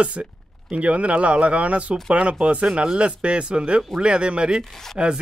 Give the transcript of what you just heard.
இங்கே வந்து நல்ல அழகான சூப்பரான பர்ஸு, நல்ல ஸ்பேஸ் வந்து உள்ளே அதே மாதிரி.